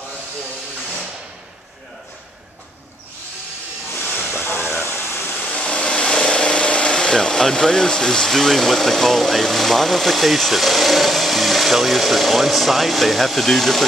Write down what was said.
Now, Andreas is doing what they call a modification. He's telling us that on site they have to do different